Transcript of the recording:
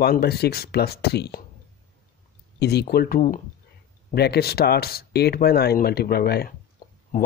1 by 6 plus 3 is equal to bracket starts 8 by 9 multiplied by